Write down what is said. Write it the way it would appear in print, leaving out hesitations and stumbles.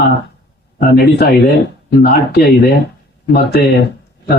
ನಡೀತಾ ಇದೆ. ನಾಟ್ಯ ಇದೆ, ಮತ್ತೆ.